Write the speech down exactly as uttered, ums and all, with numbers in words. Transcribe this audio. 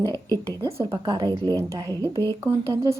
ಇಟ್ಟಿದ್ದೆ, ಸ್ವಲ್ಪ ಖಾರ ಇರಲಿ ಅಂತ ಹೇಳಿ. ಬೇಕು ಅಂತಂದರೆ.